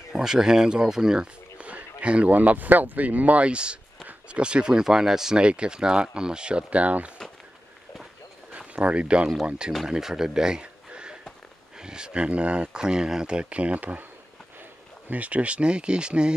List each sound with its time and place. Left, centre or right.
0.1 s speech: centre
1.6 s speech: right
8.5 s speech: right
9.7 s speech: centre; by 14.0 s right
15.0 s speech: right